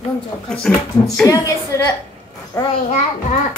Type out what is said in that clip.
のんちゃん貸して。仕上げする。うん、やだ。